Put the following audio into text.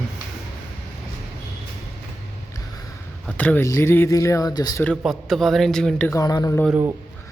അത്ര വലിയ രീതിയിൽ ജസ്റ്റ് ഒരു 10-15 മിനിറ്റ് കാണാനുള്ളൊരു.